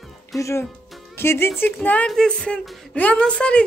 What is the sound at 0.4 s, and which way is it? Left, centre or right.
Speech, left.